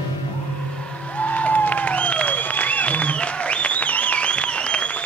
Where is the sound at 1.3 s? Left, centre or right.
Left.